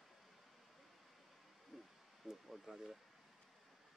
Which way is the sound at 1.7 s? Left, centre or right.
Centre.